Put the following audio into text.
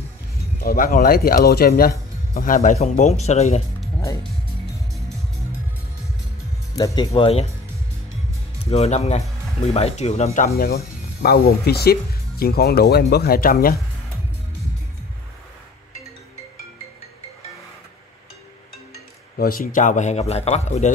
Rồi bác còn lấy thì alo cho em nhé. 2704 series này. Đấy. Đẹp tuyệt vời nhé. G5000 17 triệu 500 nha các bác. Bao gồm phí ship, chuyển khoản đủ em bớt 200 nhé. Rồi xin chào và hẹn gặp lại các bác ở video.